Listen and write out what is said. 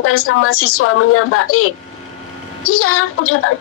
Sama si suaminya Mbak E. Iya, udah tak.